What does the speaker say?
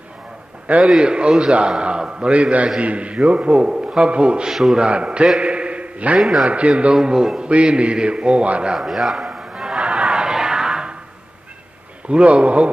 အဲ့ဒီဥစ္စာဟာ ပရိသတ်ရှိ ရွတ်ဖို့ဖတ်ဖို့ဆိုတာတဲ့ လိုက်နာကျင့်သုံးဖို့ပေးနေတဲ့ဩဝါဒဗျာ။ ခုတော့မဟုတ်။